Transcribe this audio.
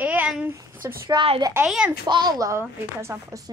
And subscribe and follow because I'm posting.